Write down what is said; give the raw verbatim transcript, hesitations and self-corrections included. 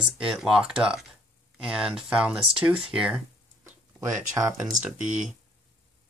It locked up and found this tooth here, which happens to be